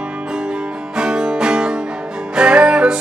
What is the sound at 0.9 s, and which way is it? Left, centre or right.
Music, centre.